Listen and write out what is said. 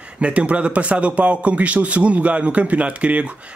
Na temporada passada, o PAOK conquistou o segundo lugar no campeonato grego.